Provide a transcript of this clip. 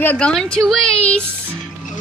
We are going to race.